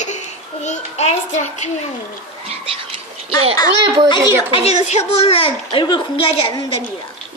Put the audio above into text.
VS 드라큘라입니다. 예, 오늘 보여드릴 제품. 아직 세 분은 얼굴 공개하지 않는답니다.